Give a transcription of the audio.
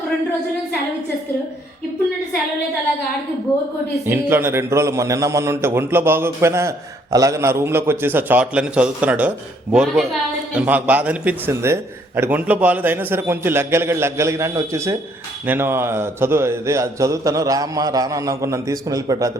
2 రోజుల నుంచి సెలవు ఇచ్చేస్తారు. ఇప్పుడు నుండి సెలవు లేదు, అలాగ ఆడికి బోర్ కొట్టేసి. ఇంట్లోనే 2 రోజులు నిన్న మొన్న ఉంటే ఒంట్లో బాగోకపోయినా అలాగే నా రూమ్లోకి వచ్చేసి ఆ చాట్లన్నీ చదువుతున్నాడు. బోర్ మాకు బాధ అనిపించింది. అడిగి ఒంట్లో బాగాలేదు అయినా సరే కొంచెం లెగ్గలిగినా వచ్చేసి నేను చదువుతాను రామ్మ రానా అనుకుని నన్ను తీసుకుని వెళ్ళిపోయాడు రాత్రి.